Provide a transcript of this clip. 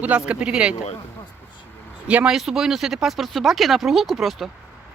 Будь ласка, перевіряйте. Я маю з собою носити паспорт собаки на прогулку просто.